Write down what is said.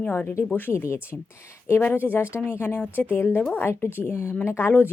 Already বসিয়ে দিয়েছি। এবার হচ্ছে জাস্ট আমি এখানে হচ্ছে তেল দেবো আর একটু মানে কালো।